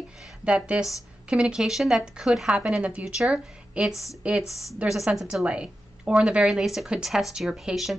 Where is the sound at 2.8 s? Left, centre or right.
Centre.